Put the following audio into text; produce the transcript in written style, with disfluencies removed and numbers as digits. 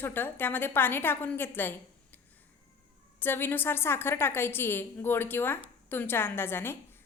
छोटं, त्यामध्ये पाणी टाकून घेतलं आहे. चवीनुसार साखर टाकायची आहे, गोड किंवा तुमच्या अंदाजाने.